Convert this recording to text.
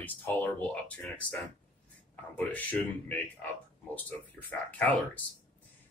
It's tolerable up to an extent, but it shouldn't make up most of your fat calories.